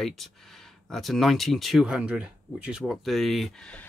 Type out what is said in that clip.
To 19,200, which is what the